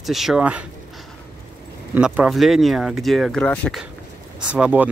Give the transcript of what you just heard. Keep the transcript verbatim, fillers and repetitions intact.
Еще направление, где график свободный.